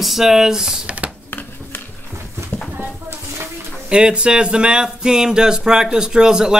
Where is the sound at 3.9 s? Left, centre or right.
Centre.